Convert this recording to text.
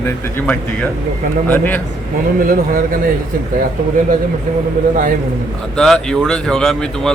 नाही त्याची माहिती घ्या. लोकांना आणि मनोमिलन होणार का नाही याची चिंता आहे. आता उदयनराजे म्हटले मनोमिलन आहे म्हणून. आता एवढंच बघा, मी तुम्हाला.